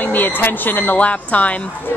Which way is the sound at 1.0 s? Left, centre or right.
Left.